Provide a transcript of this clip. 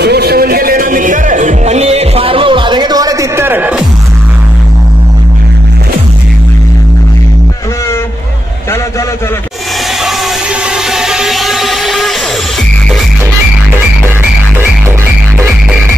सोच समझ के लेना मित्र, अन्य एक फायर में उड़ा देंगे तुम्हारे तितर। चलो चलो चलो।